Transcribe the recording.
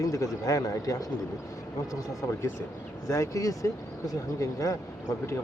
দেখেছি ভাইয়া না এটি আসেন দিবি। আমার তখন চাচা আবার গেছে, যাই কে গেছে, কাছে হাঙ্গে হাঙ্গা আমার বেটি।